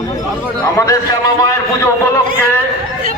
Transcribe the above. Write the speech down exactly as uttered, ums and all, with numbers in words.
আমাদের শ্যামা মায়ের পুজো উপলক্ষে।